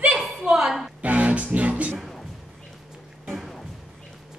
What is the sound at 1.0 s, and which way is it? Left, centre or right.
Music, right.